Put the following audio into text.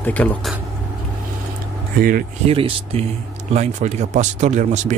Take a look. Here is the line for the capacitor. There must be